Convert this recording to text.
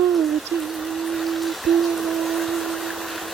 Glow.